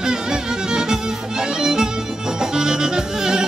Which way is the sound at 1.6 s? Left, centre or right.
Centre.